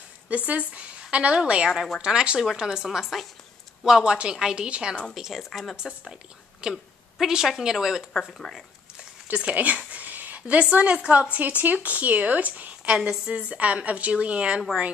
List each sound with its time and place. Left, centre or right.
0.5 s a woman's voice: right; by 3.3 s centre
3.8 s a woman's voice: centre
5.1 s a woman's voice: centre
5.5 s speech: centre
5.8 s a woman's voice: centre
8.3 s speech: centre
9.3 s speech: right